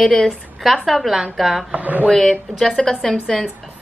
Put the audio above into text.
It is Casablanca with Jessica Simpson's.